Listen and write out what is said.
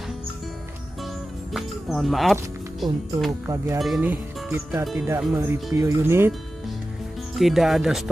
Mohon maaf untuk pagi hari ini kita tidak mereview unit, tidak ada stok.